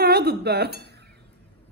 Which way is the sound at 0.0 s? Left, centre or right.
Right.